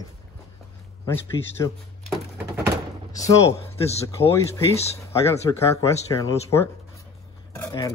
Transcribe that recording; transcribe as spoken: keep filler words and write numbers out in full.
Nice piece too. So this is a Coys piece. I got it through CarQuest here in Lewisporte. And